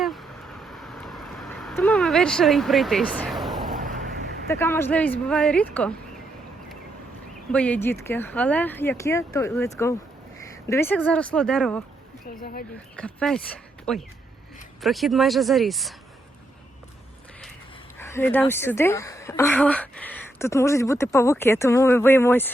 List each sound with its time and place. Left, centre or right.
0.0 s a sound: centre
3.7 s a sound: right
4.4 s speech: centre
7.5 s speech: centre
13.0 s speech: centre
18.0 s speech: centre